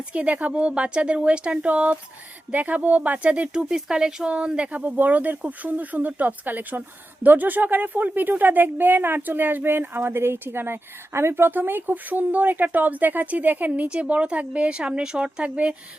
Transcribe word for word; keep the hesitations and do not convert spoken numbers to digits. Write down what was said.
আজকে দেখাবো বাচ্চাদের ওয়েস্টার্ন টপস, দেখাবো বাচ্চাদের two piece collection, দেখাবো বড়দের খুব সুন্দর সুন্দর টপস কালেকশন। ধৈর্য সহকারে ফুল ভিডিওটা দেখবেন আর চলে আসবেন আমাদের এই ঠিকানায়। আমি প্রথমেই খুব সুন্দর একটা টপস দেখাচ্ছি। দেখেন, নিচে বড় থাকবে, সামনে শর্ট থাকবে।